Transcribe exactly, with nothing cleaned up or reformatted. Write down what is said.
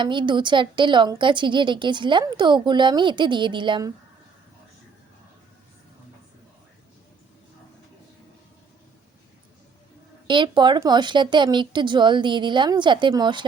আমি দু চারটে লঙ্কা চিরিয়ে রেখেছিলাম, তো ওগুলো আমি এতে দিয়ে দিলাম। এরপর মশলাতে আমি একটু জল দিয়ে দিলাম যাতে মশলা।